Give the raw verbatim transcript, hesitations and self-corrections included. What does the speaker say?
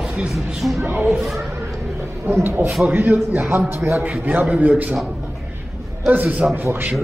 Diesen Zug auf und offeriert ihr Handwerk werbewirksam. Es ist einfach schön.